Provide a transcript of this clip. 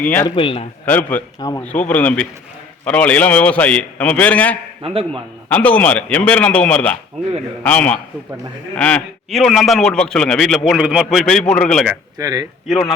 கருப்பு இல்லைண்ணா. கருப்பு. ஆமாம். சூப்பருங்க தம்பி, பரவாயில்ல, இளம் விவசாயி. நம்ம பேருங்க? நந்தகுமார்ண்ணா. நந்தகுமார். என் பேரு நந்தகுமார் தான். உங்கள் பேர்? ஆமாம். சூப்பர்ண்ணா. ஆ, ஈரோடு நந்தான் ஓட்டு பார்க்க சொல்லுங்க. வீட்டில் போன் இருக்குது மாதிரி பெரிய போன் இருக்குல்லங்க. சரி. ஈரோடு.